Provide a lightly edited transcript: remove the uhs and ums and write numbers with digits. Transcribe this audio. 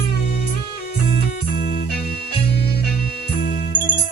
(no speech)